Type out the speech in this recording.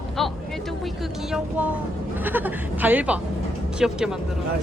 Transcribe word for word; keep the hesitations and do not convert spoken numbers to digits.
어, 헤드위그 귀여워. 밟아. 귀엽게 만들어.